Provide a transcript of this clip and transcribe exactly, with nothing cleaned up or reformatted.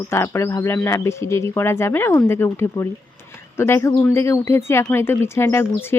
তারপরে ভাবলাম না, বেশি দেরি করা যাবে না, ঘুম থেকে উঠে পড়ি। তো দেখো ঘুম থেকে উঠেছি, এখন এই তো বিছানাটা গুছিয়ে।